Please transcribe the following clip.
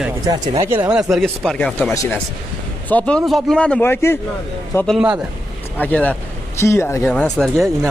Charchamang akalar, mana sizlarga Spark avtomashinasi. Sotildimi, sotilmadimi bu aka? Sotilmadi. Akalar, Kia aka, mana sizlarga.